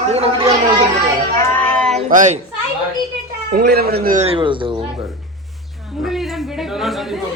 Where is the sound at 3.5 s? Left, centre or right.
Right; by 4.8 s centre.